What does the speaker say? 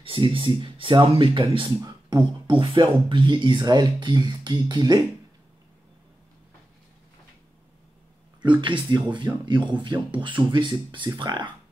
C'est un mécanisme pour faire oublier Israël qu'il est. Le Christ, il revient pour sauver ses frères.